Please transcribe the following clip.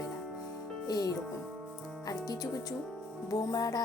না, এইরকম। আর কিছু কিছু বৌমারা।